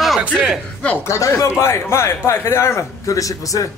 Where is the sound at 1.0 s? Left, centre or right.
Left.